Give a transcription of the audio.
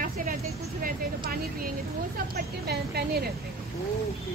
प्यासे रहते, कुछ रहते तो पानी पियेंगे, तो वो सब पट्टे पहने रहते हैं।